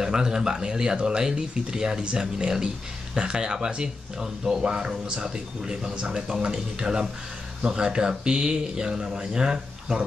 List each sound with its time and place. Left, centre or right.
0.0 s speech: centre